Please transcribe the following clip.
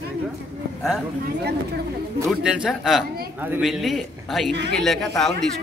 Route తెలుసా? నువ్వు వెళ్ళి ఇంటికి వెళ్ళాక తాళం తీసుకో.